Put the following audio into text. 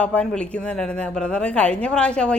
പാപ്പാൻ വിളിക്കുന്നുണ്ടായിരുന്നു. Brother കഴിഞ്ഞ പ്രാവശ്യം.